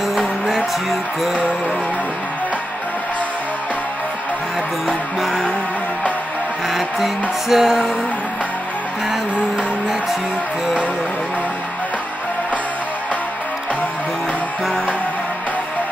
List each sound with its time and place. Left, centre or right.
0.5 s music: centre
4.8 s music: centre
6.7 s music: centre